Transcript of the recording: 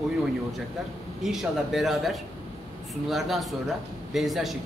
Oyun oynuyor olacaklar. İnşallah beraber sunulardan sonra benzer şekilde.